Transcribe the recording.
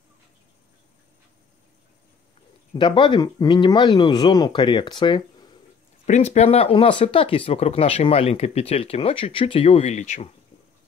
Добавим минимальную зону коррекции. В принципе, она у нас и так есть вокруг нашей маленькой петельки, но чуть-чуть ее увеличим.